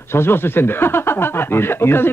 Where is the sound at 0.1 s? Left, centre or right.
Left.